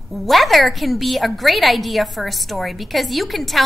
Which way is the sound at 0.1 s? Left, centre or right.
Centre.